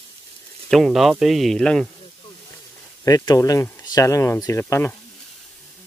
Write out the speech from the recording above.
Chúng đó bé gì lăng bé trâu lăng xa lăng làm gì là bán nó.